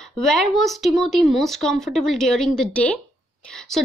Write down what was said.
Where was Timothy most comfortable during the day? So